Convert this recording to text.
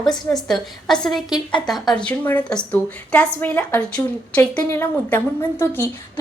नसतं असं देखील आता अर्जुन म्हणत असतो. त्याच वेळेला अर्जुन चैतन्याला मुद्दामून म्हणतो की.